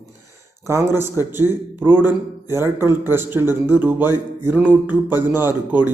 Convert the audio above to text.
காங்கிரஸ் கட்சி புரூடன்ட் எலக்ட்ரல் டிரஸ்டிலிருந்து ரூபாய் 216 கோடி.